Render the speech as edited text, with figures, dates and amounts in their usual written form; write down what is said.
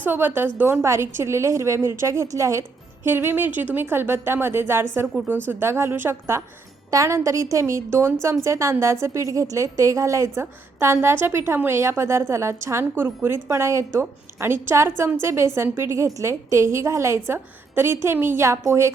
सोबतच 2 बारीक चिरलेल्या हिरव्या मिरच्या घेतल्या आहेत. हिरवी मिरची तुम्ही खलबत्त्यामध्ये जाडसर कुटूनसुद्धा घालू शकता. त्यानंतर इथे मी 2 चमचे तांदळाचं पीठ घेतले, ते घालायचं. तांदळाच्या पिठामुळे या पदार्थाला छान कुरकुरीतपणा येतो. आणि 4 चमचे बेसन पीठ घेतले, तेही घालायचं. तर इथे मी या पोहे